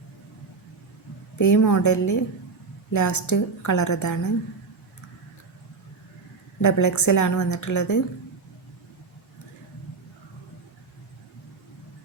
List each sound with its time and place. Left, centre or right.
1.4 s a woman's voice: left
6.6 s a woman's voice: left